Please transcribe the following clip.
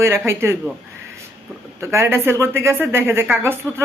খাইতে হইব। তো গাড়িটা সেল করতে গেছে, দেখে যে কাগজপত্র।